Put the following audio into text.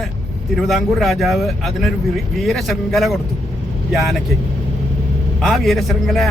തിരുവിതാംകൂർ രാജാവ് അതിനൊരു വീരശൃംഖല കൊടുത്തു ഈ ആനയ്ക്ക്. ആ വീരശൃംഖല